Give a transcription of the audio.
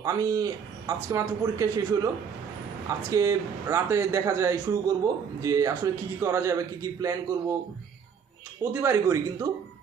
আমি আজকে মাত্র পরীক্ষা শেষ হলো, আজকে রাতে দেখা যায় শুরু করব যে আসলে কী কী করা যাবে, কী কী প্ল্যান করব। প্রতিবারই করি কিন্তু।